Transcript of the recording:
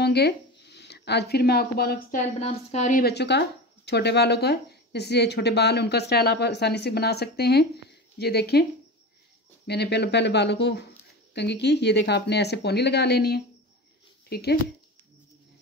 होंगे। आज फिर मैं आपको बालों का स्टाइल बनाना सिखा रही हूँ बच्चों का, छोटे बालों का। जैसे छोटे बाल उनका स्टाइल आप आसानी से बना सकते हैं। ये देखें, मैंने पहले पहले बालों को कंघी की, ये देखा आपने ऐसे पोनी लगा लेनी है, ठीक है।